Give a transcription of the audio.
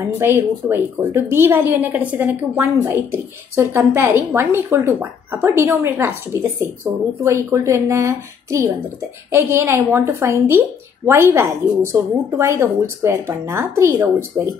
1 by root y equal to b value என்ன கிடைச்சது எனக்கு? 1 by 3. So comparing 1 equal to 1, அப்போ denominator has to be the same. So root y equal to என்ன? 3 வந்துடுது. Again I want to find the y value. So root y the whole square பண்ணா 3 the whole square.